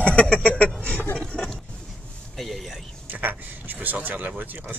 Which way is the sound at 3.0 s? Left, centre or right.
Right.